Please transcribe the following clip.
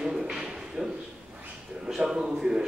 De las conclusiones. Pero no se ha producido.